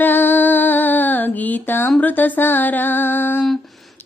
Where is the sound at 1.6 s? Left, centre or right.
Left.